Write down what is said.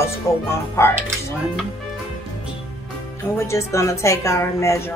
For one part. One. And we're just gonna take our measuring.